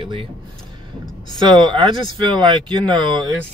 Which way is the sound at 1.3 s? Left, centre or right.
Right.